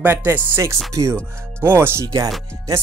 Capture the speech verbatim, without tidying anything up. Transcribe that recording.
About that sex appeal. Boy, she got it. That's